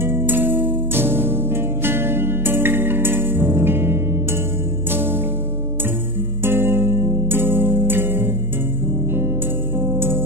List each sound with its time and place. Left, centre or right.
0.0 s music: right
6.4 s music: right
9.8 s music: right